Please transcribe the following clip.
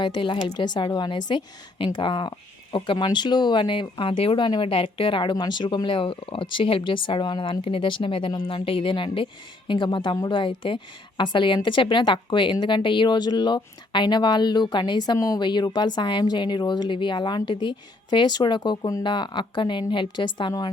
అయితే ఇలా హెల్ప్ చేశాడు అనేసి. ఇంకా ఒక మనుషులు అనే ఆ దేవుడు అనేవాడు డైరెక్ట్గా రాడు, మనిషి రూపంలో వచ్చి హెల్ప్ చేస్తాడు అన్న దానికి నిదర్శనం ఏదైనా ఉందంటే ఇదేనండి. ఇంకా మా తమ్ముడు అయితే అసలు ఎంత చెప్పినా తక్కువే. ఎందుకంటే ఈ రోజుల్లో అయిన వాళ్ళు కనీసము 1000 రూపాయలు సహాయం చేయని రోజులు ఇవి. అలాంటిది ఫేస్ చూడకోకుండా అక్క నేను హెల్ప్ చేస్తాను.